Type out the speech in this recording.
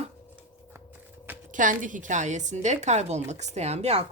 Kendi hikayesinde kaybolmak isteyen bir